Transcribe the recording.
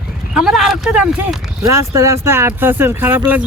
আমার আরেকটা জানছে। রাস্তা রাস্তায় আটতাছেন, খারাপ লাগবে।